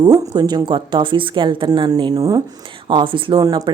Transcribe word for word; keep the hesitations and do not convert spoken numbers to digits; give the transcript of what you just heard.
కొంచెం కొత్త ఆఫీస్కి వెళ్తున్నాను నేను. ఆఫీస్లో ఉన్నప్పుడు.